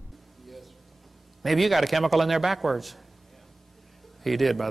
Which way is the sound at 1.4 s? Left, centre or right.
Centre.